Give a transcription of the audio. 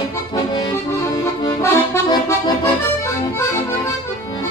(no speech)